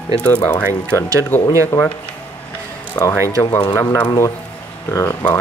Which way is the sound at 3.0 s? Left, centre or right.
Left.